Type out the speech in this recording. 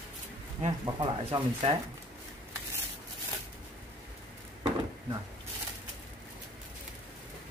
Nha, bọc nó lại xong mình xé. Rồi.